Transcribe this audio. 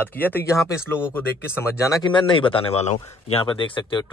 की जाए तो यहाँ पे इस लोगों को देख के समझ जाना कि मैं नहीं बताने वाला हूँ। यहाँ पे देख सकते हो।